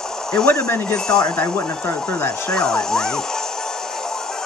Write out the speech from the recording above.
It would have been a good start if they wouldn't have thrown that shell at me.